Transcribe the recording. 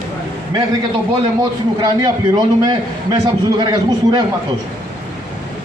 Μέχρι και τον πόλεμό στην Ουκρανία πληρώνουμε μέσα από τους λογαριασμούς του ρεύματος.